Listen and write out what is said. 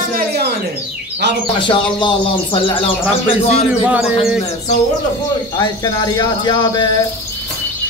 مليانة. هذا ما شاء الله، اللهم صل على محمد. ربي يزيد ويبارك. صور له أخوي. هاي الكناريات يابا.